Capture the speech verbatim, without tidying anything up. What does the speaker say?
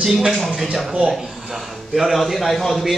经跟同学讲过，不要聊天，来看我这边。